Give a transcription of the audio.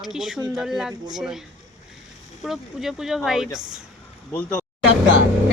কি সুন্দর লাগছে, পুরো পুজো পুজো ভাইবস। বলতে।